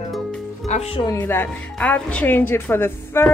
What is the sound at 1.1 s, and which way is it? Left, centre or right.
Speech, left.